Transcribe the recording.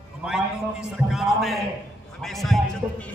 नुमाइंदों की सरकारों ने हमेशा इज्जत की।